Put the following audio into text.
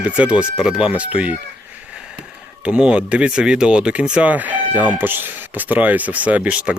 Гербіцид ось перед вами стоїть. Тому дивіться відео до кінця, я вам постараюся все більш так.